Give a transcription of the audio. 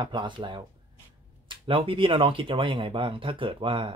Plus แล้ว แล้วพี่ๆน้องๆคิดกันว่ายังไงบ้าง ถ้าเกิดว่า